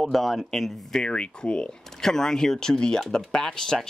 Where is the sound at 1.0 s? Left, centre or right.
Left.